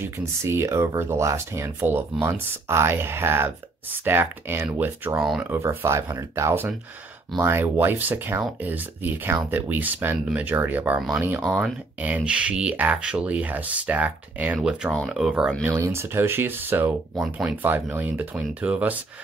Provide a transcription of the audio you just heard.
You can see over the last handful of months, I have stacked and withdrawn over 500,000. My wife's account is the account that we spend the majority of our money on, and she actually has stacked and withdrawn over 1 million Satoshis, so 1.5 million between the two of us.